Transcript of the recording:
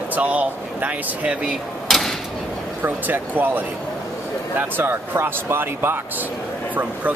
It's all nice, heavy ProTek quality. That's our crossbody box from Pro.